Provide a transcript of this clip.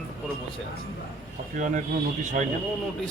করে বসে আছে। 41-এর কোনো নোটিশ হয়নি? কোনো নোটিশ।